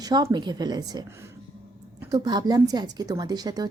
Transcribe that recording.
সব মেখে ফেলেছে। তো ভাবলাম যে আজকে তোমাদের সাথেও।